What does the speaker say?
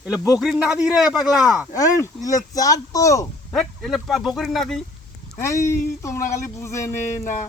এলে বকরির নাদি রে পাগলা। এই ইলে চাট তো। হেট, এলে বকরির নাদি। এই তোমরা খালি বুঝে নেই না।